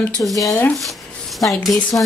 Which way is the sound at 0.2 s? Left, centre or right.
Left.